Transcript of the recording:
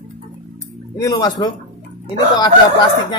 Ini loh Mas Bro, ini kok ada plastiknya.